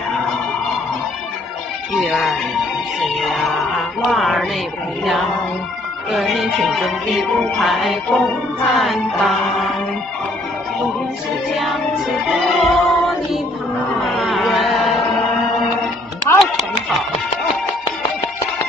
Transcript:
月儿是呀，娃儿内不养，革命群众的不派共产党，红是将是我的牌。好，很好。